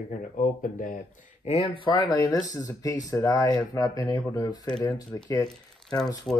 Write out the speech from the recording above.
You're going to open that. And finally, and this is a piece that I have not been able to fit into the kit, comes with